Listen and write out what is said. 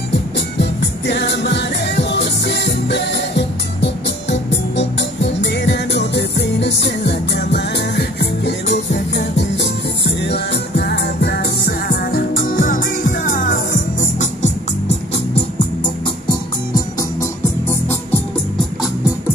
Te amaré por siempre. Nena, no te peines en la cama, que los viajantes se van a atrasar. ¡Mamita!